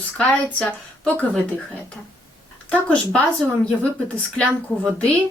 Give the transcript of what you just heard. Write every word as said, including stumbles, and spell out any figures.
Опускається, поки ви дихаєте. Також базовим є випити склянку води.